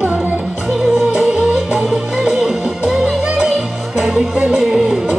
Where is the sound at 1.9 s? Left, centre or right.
Centre.